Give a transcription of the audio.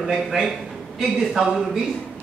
Like, right, take this 1,000 rupees.